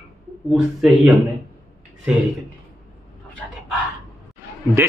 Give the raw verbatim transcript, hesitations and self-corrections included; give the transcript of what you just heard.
उससे ही हमने सहरी कर ली। अब जाते बाहर।